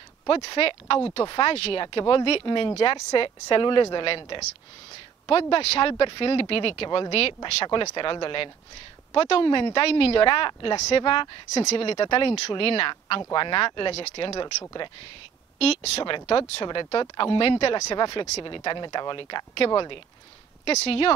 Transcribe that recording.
Pot fer autofàgia, que vol dir menjar-se cèl·lules dolentes. Pot baixar el perfil lipídic, que vol dir baixar colesterol dolent. Pot augmentar i millorar la seva sensibilitat a la insulina en quant a les gestions del sucre. I, sobretot, sobretot, augmenta la seva flexibilitat metabòlica. Què vol dir? Que si jo